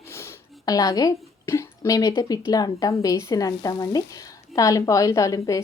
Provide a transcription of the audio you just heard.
అలాగే మేమైతే పిట్ల అంటాం, బేసిన్ అంటామండి. తాలింపు ఆయిల్ తాలింపు.